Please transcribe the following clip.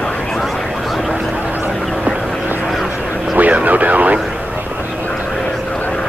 We have no downlink.